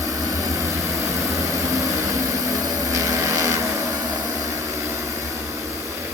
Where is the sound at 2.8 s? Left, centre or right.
Right.